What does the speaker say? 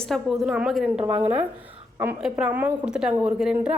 வேஸ்ட்டாக போகுதுன்னு அம்மா கிரைண்டர் வாங்கினா அப்புறம் அம்மாவும் கொடுத்துட்டாங்க ஒரு கிரைண்டர்.